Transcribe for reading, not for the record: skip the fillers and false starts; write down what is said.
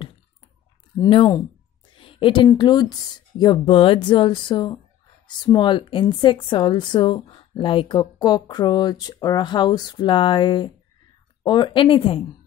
No, it includes your birds also, small insects also, like a cockroach or a housefly or anything.